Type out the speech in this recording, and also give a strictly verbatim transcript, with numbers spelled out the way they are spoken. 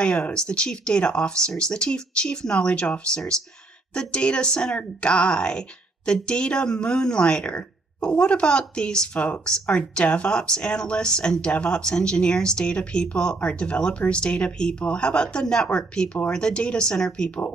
Os, the chief data officers, the chief, chief knowledge officers, the data center guy, the data moonlighter. But what about these folks? Are DevOps analysts and DevOps engineers data people? Are developers data people? How about the network people or the data center people?